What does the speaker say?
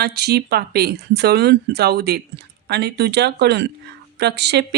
ची पापे जळून जाऊ देत आणि तुझ्याकडून प्रक्षेपित.